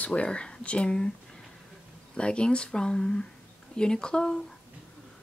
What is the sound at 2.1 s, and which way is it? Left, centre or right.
Speech, centre.